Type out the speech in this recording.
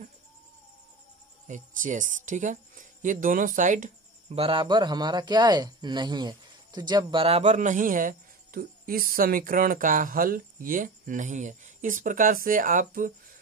HS, ठीक है। ये दोनों साइड बराबर हमारा क्या है, नहीं है। तो जब बराबर नहीं है तो इस समीकरण का हल ये नहीं है। इस प्रकार से आप।